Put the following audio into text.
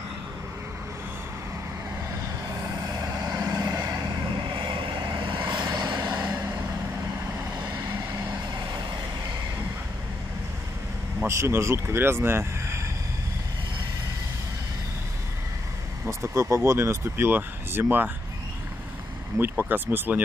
Машина жутко грязная. Но с такой погодой наступила зима. Мыть пока смысла нет.